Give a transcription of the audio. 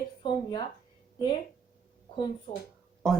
Somya. D. Konsol.